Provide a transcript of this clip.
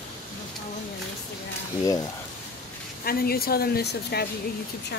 Follow me on Instagram. Yeah. And then you tell them to subscribe to your YouTube channel.